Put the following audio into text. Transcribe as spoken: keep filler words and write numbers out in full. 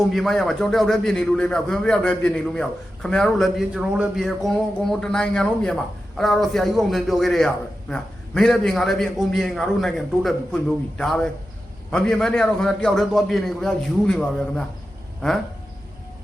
ပြင်မရပါကျွန်တော်တယောက်တည်းပြင်နေလို့လည်းမရခင်ဗျားတယောက်တည်းပြင်နေလို့မရဘူးခင်ဗျားတို့လည်းပြင်ကျွန်တော်တို့လည်းပြင်အကုန်လုံးအကုန်လုံးတနိုင်ငံလုံးပြင်ပါအဲ့ဒါတော့ဆရာကြီးအောင်တင်ပြောခဲ့တဲ့ဟာပဲခင်ဗျာမင်းလည်းပြင်ငါလည်းပြင်အကုန်ပြင်ငါတို့နိုင်ငံတိုးတက်ပြီးဖွံ့ဖြိုးပြီဒါပဲမပြင်မနဲ့ကတော့ခင်ဗျာတယောက်တည်းသွားပြင်နေခင်ဗျာယူနေပါပဲခင်ဗျာဟမ်။